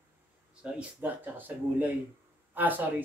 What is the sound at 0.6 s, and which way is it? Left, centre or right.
Speech, centre.